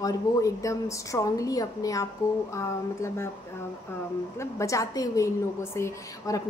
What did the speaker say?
और वो एकदम स्ट्रांगली अपने आप को मतलब बचाते हुए इन लोगों से और अपने।